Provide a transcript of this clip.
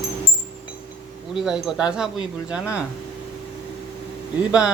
우리가 이거 나사부위 불잖아. 일반.